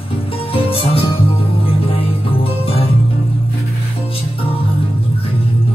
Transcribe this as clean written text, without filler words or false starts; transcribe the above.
Sao giấc ngủ đêm nay của anh chắc có hơn nhiều khi.